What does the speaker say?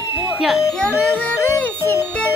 Ya. Yaraları içinde.